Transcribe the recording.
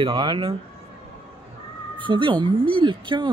Cathédrale, fondée en 1015.